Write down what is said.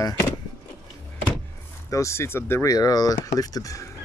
Those seats at the rear are lifted.